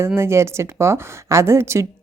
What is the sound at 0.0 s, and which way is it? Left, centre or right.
A woman's voice, right.